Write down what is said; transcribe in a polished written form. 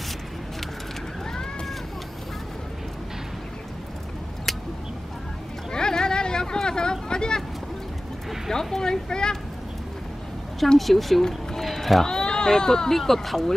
嚟啊嚟啊嚟啊！你有風啊，細佬，快啲啊！有風你飛啊！爭少少。係啊。呢個頭。